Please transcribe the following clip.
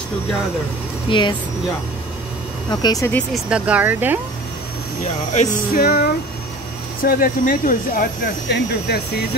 Together. Yes. Yeah. Okay, so this is the garden. Yeah, it's so the tomato is at the end of the season.